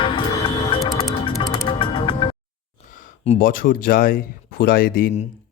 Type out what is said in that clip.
বছর যায়, ফুরায় দিন।